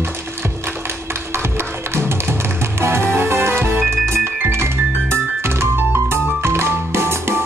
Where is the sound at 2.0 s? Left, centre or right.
Right.